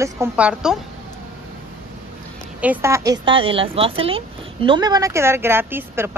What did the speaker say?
Les comparto esta de las Vaseline. No me van a quedar gratis, pero